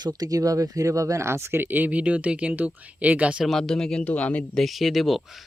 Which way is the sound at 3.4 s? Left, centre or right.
Centre.